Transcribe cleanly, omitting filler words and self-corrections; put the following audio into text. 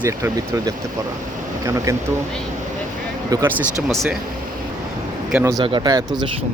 একটার ভিতরে দেখতে পারা, এখানে কিন্তু ঢোকার সিস্টেম আছে। কেন জায়গাটা এত যে সুন্দর।